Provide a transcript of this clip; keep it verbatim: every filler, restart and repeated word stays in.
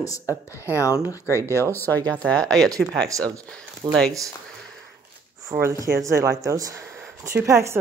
A pound. Great deal. So I got that. I got two packs of legs for the kids. They like those. Two packs of